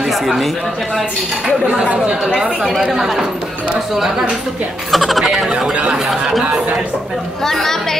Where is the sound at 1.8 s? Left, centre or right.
Right.